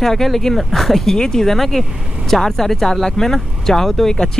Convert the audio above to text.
ठाक है, लेकिन ये चीज़ है ना कि 4-4.5 लाख में ना चाहो तो एक अच्छी।